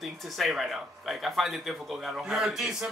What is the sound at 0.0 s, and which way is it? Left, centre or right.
Speech, centre.